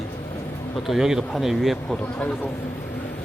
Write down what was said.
또 여기도 파네. UFO도 팔고.